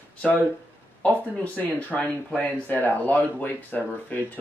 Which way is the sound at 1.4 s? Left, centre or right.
Left.